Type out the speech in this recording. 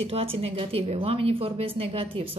Situații negative. Oamenii vorbesc negativ.